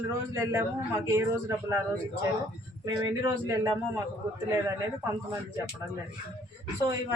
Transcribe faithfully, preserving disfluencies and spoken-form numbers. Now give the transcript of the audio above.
రోజులు వెళ్ళాము, మాకు ఏ రోజు డబ్బులు ఆ రోజు ఇచ్చారు, మేము ఎన్ని రోజులు వెళ్ళామో మాకు గుర్తులేదు అనేది కొంతమంది చెప్పడం జరిగింది. సో ఇవన్నీ.